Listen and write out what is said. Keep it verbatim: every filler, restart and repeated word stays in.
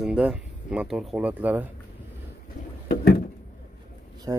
Motor holatlari.